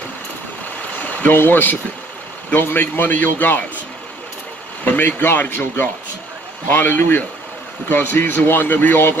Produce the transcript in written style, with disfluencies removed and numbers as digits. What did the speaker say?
Don't worship it. Don't make money your gods, but make God your gods. Hallelujah. Because he's the one that we all